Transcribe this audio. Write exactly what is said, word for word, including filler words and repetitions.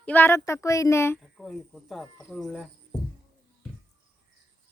ఈ వారం తక్కువైందే. తక్కువైంది, కొత్త పట్టణంలో.